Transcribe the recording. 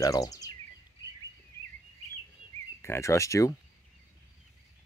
Settle. Can I trust you?